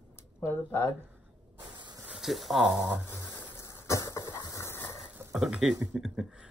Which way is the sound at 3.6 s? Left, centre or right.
Left.